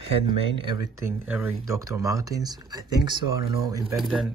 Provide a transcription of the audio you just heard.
Handmade everything, every Dr. Martens. I think so, I don't know. In back then.